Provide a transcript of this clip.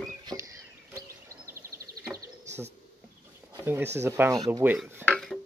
So I think this is about the width.